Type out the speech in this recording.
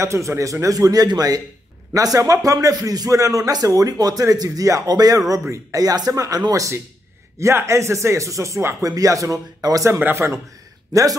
Ato nsɔneɛ so, nanso ɔni adwumayɛ. Na sɛ moapam no afiri nsuo no ano na sɛ wɔni alternative deɛ a, ɔbɛyɛ robbery. Ɛyɛ asɛm a ano ɔhye yɛ a ɛnsɛ sɛ yɛsosɔ so a kwan biara so no ɛwɔ sɛ mmara fa no. Nanso.